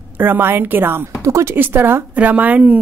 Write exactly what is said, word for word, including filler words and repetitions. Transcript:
रामायण के राम। तो कुछ इस तरह रामायण।